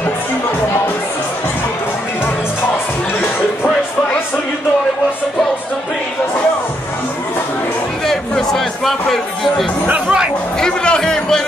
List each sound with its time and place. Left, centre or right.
8.1 s music: centre
9.8 s music: right
10.6 s a sound: centre